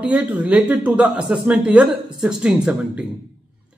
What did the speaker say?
Related to the assessment year 16-17.